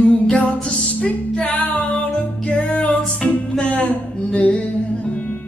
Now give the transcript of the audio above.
You got to speak out against the madness.